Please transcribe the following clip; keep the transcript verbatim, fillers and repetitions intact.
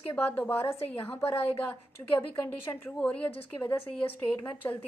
उसके बाद दोबारा से यहाँ पर आएगा, क्योंकि अभी कंडीशन ट्रू हो रही है जिसकी वजह से ये स्टेटमेंट चलती।